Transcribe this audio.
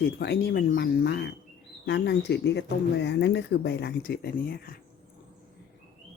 จืดเพราะไอ้นี่มันมันมาก น้ำรางจืดนี่ก็ต้มไว้แล้ว นั่นก็คือใบรางจืดอันนี้ค่ะ